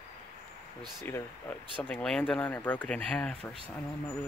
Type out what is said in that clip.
It was either something landed on it or broke it in half, or I'm not really.